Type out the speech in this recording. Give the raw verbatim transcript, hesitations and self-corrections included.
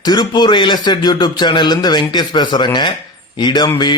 Tiruppur real estate YouTube சேனல்லேருந்து Venkatesh பேசுகிறேங்க. இடம், வீடு.